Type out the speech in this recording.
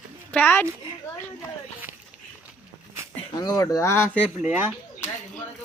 Bad. அங்கே போட்டுதா? Safe இல்லையா?